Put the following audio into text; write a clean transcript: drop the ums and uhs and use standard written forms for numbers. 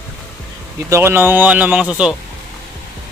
Dito ako nangunguha ng mga suso.